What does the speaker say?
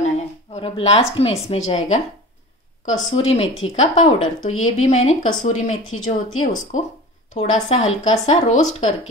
बनाया है। और अब लास्ट में इसमें जाएगा कसूरी मेथी का पाउडर। तो ये भी मैंने कसूरी मेथी जो होती है उसको थोड़ा सा हल्का सा रोस्ट करके।